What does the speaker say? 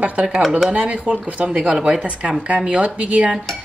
بخاطر که اولادا نمی‌خورد، گفتم دیگه حالا باید از کم کم یاد بگیرن.